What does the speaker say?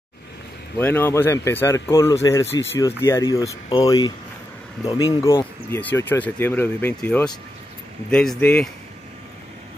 Bueno, vamos a empezar con los ejercicios diarios hoy, domingo 18 de septiembre de 2022, desde